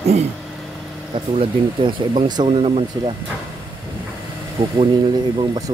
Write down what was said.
Katulad din ito, sa ibang zone na naman sila. Kukunin nila yung ibang basura.